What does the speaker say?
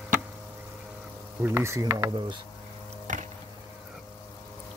Releasing all those.